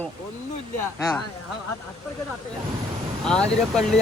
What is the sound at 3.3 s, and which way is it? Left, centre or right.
Speech, centre.